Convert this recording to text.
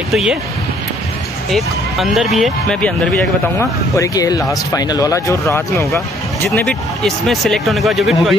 एक तो ये, एक अंदर भी है, मैं भी अंदर भी जाके बताऊंगा, और एक ये लास्ट फाइनल वाला जो रात में होगा। जितने भी इसमें सिलेक्ट होने के बाद जो भी।